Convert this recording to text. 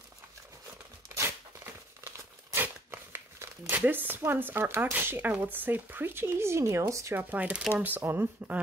These ones are actually, I would say, pretty easy nails to apply the forms on.